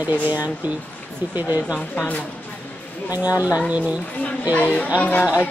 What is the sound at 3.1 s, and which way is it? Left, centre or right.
Speech, right.